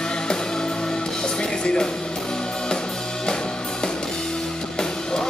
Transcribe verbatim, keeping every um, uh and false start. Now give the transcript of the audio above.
That's for you, Zito.